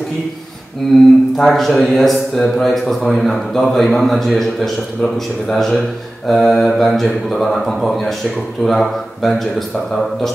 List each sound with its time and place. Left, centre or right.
0.8 s speech: centre